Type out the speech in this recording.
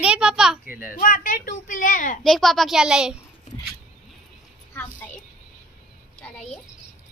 गए पापा। वहाँ पे टू प्लेयर है। देख पापा क्या लाए। हाँ भाई, क्या लाइए?